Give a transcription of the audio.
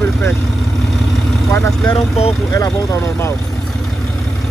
E fecha. Quando acelera um pouco, ela volta ao normal.